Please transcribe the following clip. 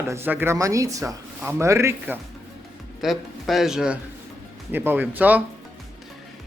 Zagramanica, Ameryka. Te perze, nie powiem co.